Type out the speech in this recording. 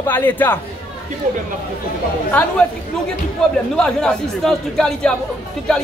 Pa Leta. Ki pwoblèm n ap konfwonte pa bò isit? A nou gen tout pwoblèm. Nou pa jwenn asistans, tout kalite, tout kalite.